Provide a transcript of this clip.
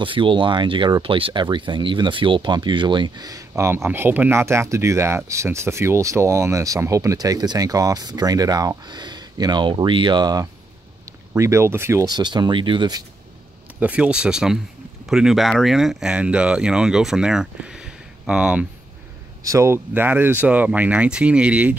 The fuel lines, you got to replace everything, even the fuel pump usually. I'm hoping not to have to do that since the fuel's still all in this. I'm hoping to take the tank off, drain it out, you know, rebuild the fuel system, redo the fuel system, put a new battery in it, and you know, and go from there. So that is my 1988